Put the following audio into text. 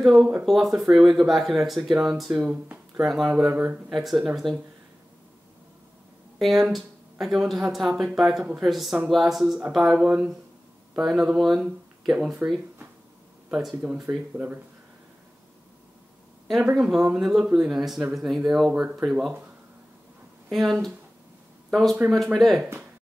I pull off the freeway, go back and exit, get onto Grant Line, whatever, exit and everything. And I go into Hot Topic, buy a couple pairs of sunglasses. I buy one, buy another one, get one free, buy two, get one free, whatever. And I bring them home, and they look really nice and everything. They all work pretty well. And that was pretty much my day.